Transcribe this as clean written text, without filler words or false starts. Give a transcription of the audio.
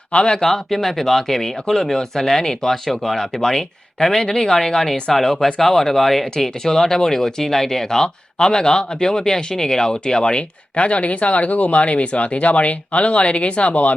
အာမတ်ကပြစ်မှတ်ဖြစ်သွားခဲ့ပြီးအခုလိုမျိုးဇလန်းနေသွားရှုပ်သွားတာဖြစ်ပါတယ်။ဒါပေမဲ့ဒလီကားတွေကနေစလို့ဘတ်စကားပေါ်တက်သွားတဲ့အထိတချို့သောဓာတ်ပုံတွေကိုကြည့်လိုက်တဲ့အခါအာမတ်ကအပြုံးမပြတ်ရှိနေကြတာကိုတွေ့ရပါတယ်။ဒါကြောင့်ဒီကိစ္စကတခုခုမှားနေပြီဆိုတာသိကြပါတယ်။အားလုံးကလည်းဒီကိစ္စအပေါ်မှာ